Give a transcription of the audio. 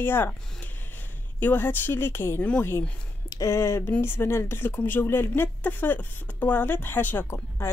السيارة. ايوا هادشي اللي كاين. المهم بالنسبة أنا درت لكم جولة البنات حتى في الطواليط حاشاكم.